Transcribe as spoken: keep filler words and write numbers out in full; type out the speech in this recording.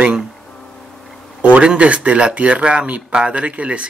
Oren desde la tierra a mi Padre que les